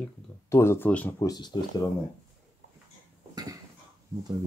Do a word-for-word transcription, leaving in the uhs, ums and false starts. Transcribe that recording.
Той затылочной кости с той стороны. Ну, там.